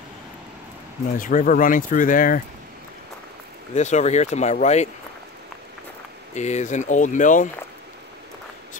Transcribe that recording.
Nice river running through there. This over here to my right is an old mill. It's